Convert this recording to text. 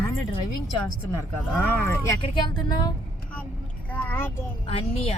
నాన్న డ్రైవింగ్ చేస్తున్నారు కదా, ఎక్కడికి వెళ్తున్నావు? అన్ని.